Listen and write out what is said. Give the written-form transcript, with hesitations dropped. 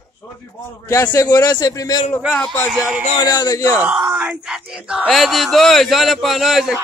Que a segurança em primeiro lugar, rapaziada. Dá uma olhada aqui, ó. É de dois, olha pra nós aqui.